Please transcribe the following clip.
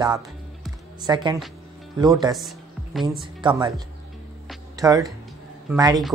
Second, lotus means Kamal. Third, marigold.